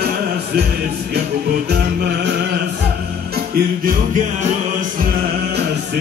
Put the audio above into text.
Κι από κοντά μας ήρθε ο καιρός να σε.